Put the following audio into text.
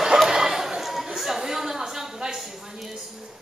那小朋友呢，好像不太喜欢耶稣。